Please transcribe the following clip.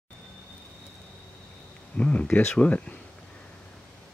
Well, guess what?